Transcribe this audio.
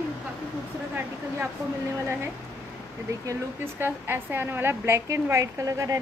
काफ़ी खूबसूरत आर्टिकल ये आपको मिलने वाला है। ये देखिए लुक इसका ऐसे आने वाला है, black and white colour का।